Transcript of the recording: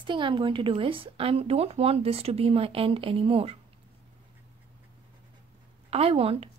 Next thing I'm going to do is, I don't want this to be my end anymore. I want